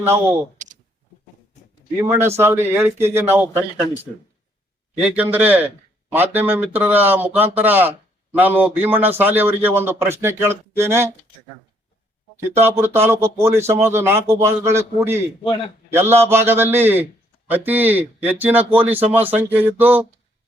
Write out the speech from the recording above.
ನಾವು ಭೀಮಣ್ಣ ಸಾವಲಿ ಹೇಳಿಕೆಗೆ ನಾವು ಕೈ ಖಂಡಿಸ್ತೇವೆ. ಏಕೆಂದರೆ ಮಾಧ್ಯಮ ಮಿತ್ರರ ಮುಖಾಂತರ ನಾನು ಭೀಮಣ್ಣ ಸಾಲಿ ಅವರಿಗೆ ಒಂದು ಪ್ರಶ್ನೆ ಕೇಳುತ್ತಿದ್ದೇನೆ. ಚಿತ್ತಾಪುರ ತಾಲೂಕು ಕೋಲಿ ಸಮಾಜ ನಾಲ್ಕು ಭಾಗಗಳೇ ಕೂಡಿ ಎಲ್ಲಾ ಭಾಗದಲ್ಲಿ ಅತಿ ಹೆಚ್ಚಿನ ಕೋಲಿ ಸಮಾಜ ಸಂಖ್ಯೆ ಇದ್ದು.